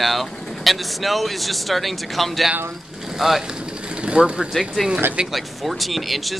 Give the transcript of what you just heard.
Now, and the snow is just starting to come down. We're predicting, I think, like 14 inches.